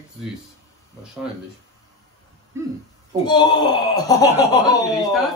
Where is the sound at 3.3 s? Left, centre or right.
Centre.